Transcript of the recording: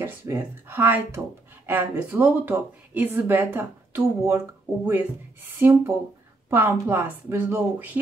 With high top and with low top, it's better to work with simple pump last with low heel.